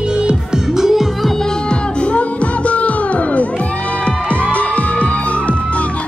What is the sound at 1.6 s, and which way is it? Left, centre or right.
Music, left.